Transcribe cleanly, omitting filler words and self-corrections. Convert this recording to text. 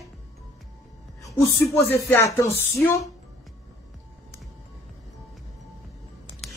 Ou sipoze fè atansyon.